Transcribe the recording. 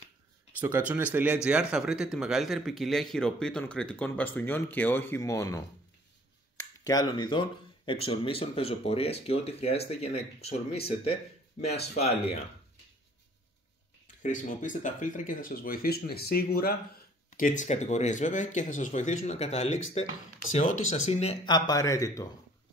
Στο κατσούνες.gr θα βρείτε τη μεγαλύτερη ποικιλία χειροποίητων κρητικών μπαστούνιων και όχι μόνο. Και άλλων ειδών εξορμήσεων, πεζοπορίας και ό,τι χρειάζεται για να εξορμήσετε με ασφάλεια. Χρησιμοποιήστε τα φίλτρα και θα σας βοηθήσουν σίγουρα και τις κατηγορίες βέβαια και θα σας βοηθήσουν να καταλήξετε σε ό,τι σας είναι απαραίτητο.